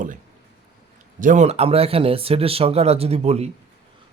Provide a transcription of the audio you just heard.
বলে। যেমন আমরা এখানে সেটের সংজ্ঞাটা যদি বলি,